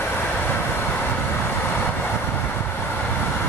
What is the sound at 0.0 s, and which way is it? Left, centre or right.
Vehicle, left.